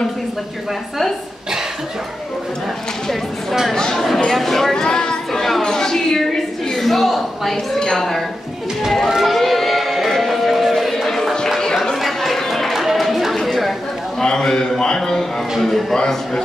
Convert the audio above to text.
Please lift your glasses. There's the start. We have more times to go. Cheers to your new lives together. I'm Michael. I'm a bridesmaid.